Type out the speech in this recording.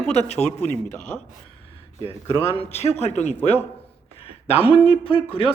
보다 적을 뿐입니다. 예, 그러한 체육 활동이 있고요. 나뭇잎을 그려.